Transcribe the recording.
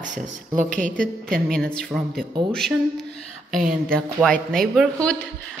Access located 10 minutes from the ocean in the quiet neighborhood.